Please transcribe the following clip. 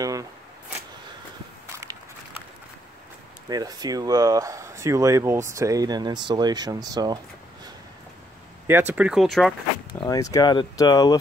Made a few labels to aid in installation. So yeah, it's a pretty cool truck. He's got it.